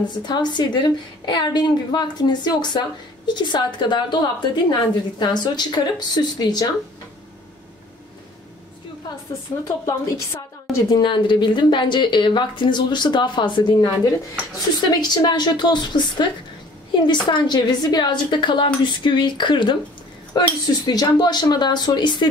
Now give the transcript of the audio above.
Tavsiye ederim. Eğer benim gibi vaktiniz yoksa 2 saat kadar dolapta dinlendirdikten sonra çıkarıp süsleyeceğim. Bisküvi pastasını toplamda 2 saat önce dinlendirebildim. Bence vaktiniz olursa daha fazla dinlendirin. Süslemek için ben şöyle toz fıstık, Hindistan cevizi, birazcık da kalan bisküviyi kırdım. Öyle süsleyeceğim. Bu aşamadan sonra istediğiniz